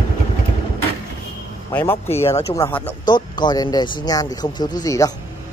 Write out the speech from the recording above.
Máy móc thì nói chung là hoạt động tốt, còi đèn đề xi nhan thì không thiếu thứ gì đâu.